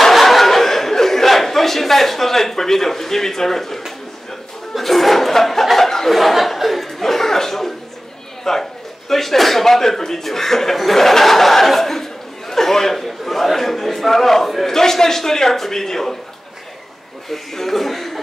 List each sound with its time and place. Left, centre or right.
0.1 s chatter: centre
6.1 s chuckle: centre
8.5 s a sound: centre
9.1 s chuckle: centre
13.0 s a man's voice: centre
14.7 s a man's voice: centre
17.3 s a man's voice: centre